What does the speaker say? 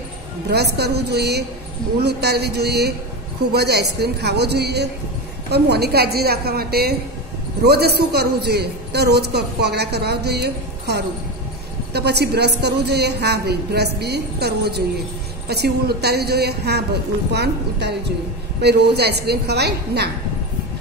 Brush કરવું જોઈએ, ઊલ ઉતારવી જોઈએ, ખૂબ જ આઈસ્ક્રીમ ખાવો જોઈએ. પણ મોંની કાળજી રાખવા માટે રોજ શું કરવું જોઈએ? તો રોજ કોગળા કરવા જોઈએ, ખરું. તો પછી બ્રશ કરવું જોઈએ? હા ભાઈ, બ્રશ બી કરવો જોઈએ. પછી ઊલ ઉતારવી જોઈએ? હા ભાઈ, ઊલ પણ ઉતારવી જોઈએ. ભાઈ, રોજ આઈસ્ક્રીમ ખવાય? ના.